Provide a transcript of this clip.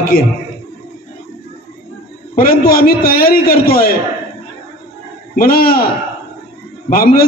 बाकी आहे, परंतु आम्ही तयारी करतोय. मला भामरे.